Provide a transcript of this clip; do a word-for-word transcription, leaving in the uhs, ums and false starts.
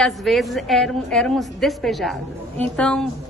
Às vezes eram, éramos despejados. Então,